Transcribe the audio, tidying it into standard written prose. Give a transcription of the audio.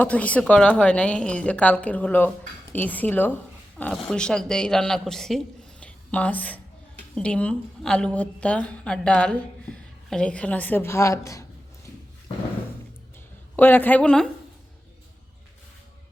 অত কিছু করা হয় নাই। এই যে কালকের হলো ই ছিল, পুঁই শাক দিয়ে রান্না করছি, মাছ, ডিম, আলু ভর্তা আর ডাল, আর এখানে আছে ভাত। ওরা খাইবো না।